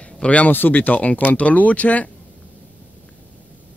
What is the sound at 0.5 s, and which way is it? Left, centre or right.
Speech, left.